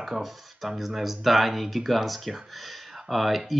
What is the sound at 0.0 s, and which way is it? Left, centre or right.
Speech, centre.